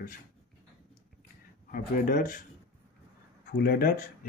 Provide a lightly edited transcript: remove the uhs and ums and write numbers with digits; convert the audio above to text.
Half adder, full adder.